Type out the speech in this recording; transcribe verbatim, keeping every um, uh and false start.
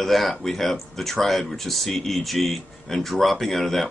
That we have the triad, which is C E G, and dropping out of that